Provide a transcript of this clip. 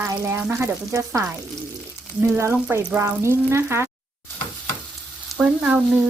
ายแล้วนะคะ เดี๋ยวเปิ้ลจะใส่ เนื้อลงไป browning นะคะ เปิ้ลเอาเนื้อ